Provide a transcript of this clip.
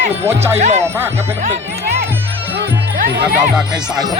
หัวใจหล่อมากครับเพชรน้ำหนึ่ง นี่ครับดาวดังในสายของ